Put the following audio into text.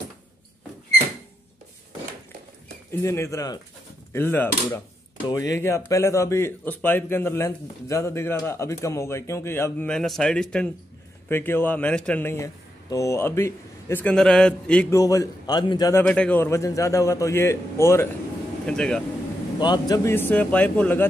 Engine इतना हिल रहा है पूरा। तो ये क्या, पहले तो अभी उस पाइप के अंदर लेंथ ज़्यादा दिख रहा था, अभी कम हो गया क्योंकि अब मैंने साइड स्टैंड पे किया हुआ, मेन स्टैंड नहीं है। तो अभी इसके अंदर एक दो आदमी ज़्यादा बैठेगा और वजन ज़्यादा होगा तो ये और खींचेगा। तो आप जब भी इस पाइप को लगा।